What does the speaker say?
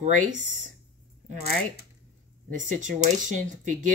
Grace, all right? The situation, forgiveness.